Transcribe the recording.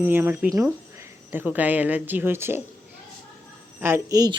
আমার পিনু, দেখো গায়ে অ্যালার্জি হয়েছে। আর এই।